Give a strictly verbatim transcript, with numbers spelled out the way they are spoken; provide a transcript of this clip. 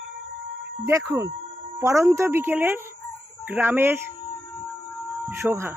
দেখুন পড়ন্ত বিকেলের গ্রামের শোভা।